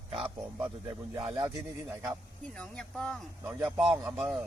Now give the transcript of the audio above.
ครับผมป้าสุใจบุญญาแล้วที่นี่ที่ไหนครับ ที่หนองยาป้อง หนองยาป้องอำเภอ